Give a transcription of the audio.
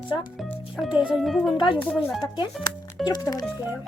자, 이 상태에서 이 부분과 이 부분이 맞닿게 이렇게 잡아주세요.